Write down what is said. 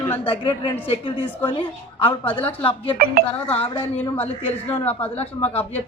మన దగ్గర 2 చెక్కులు తీసుకొని ఆవిడ 10 లక్షలు అప్పచెప్పిన తర్వాత ఆవిడ నేను మళ్ళీ తెలిసిన ఆ 10 లక్షలు మాకు అప్పచెప్పిన.